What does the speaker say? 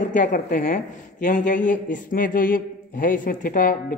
क्या करते हैं कि हम क्या ये इसमें जो ये है इसमें थीटा।